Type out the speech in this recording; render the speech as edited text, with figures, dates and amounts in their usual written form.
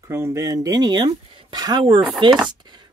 Chrome Vandinium, Power Fist.